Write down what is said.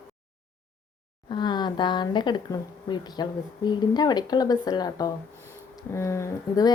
ആ അതാണ്ട് കിടക്കണു വീട്ടിലേക്കുള്ള ബസ്. വീടിന്റെ അവിടേക്കുള്ള ബസ്സല്ല കേട്ടോ ഇത്.